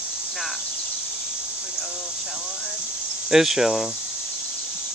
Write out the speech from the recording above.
Not like a little shallow end. It is shallow.